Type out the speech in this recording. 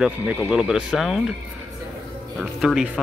Up and make a little bit of sound. They're 35.